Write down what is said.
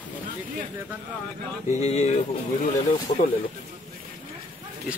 ये वीडियो ले लो, फोटो ले लो। इस।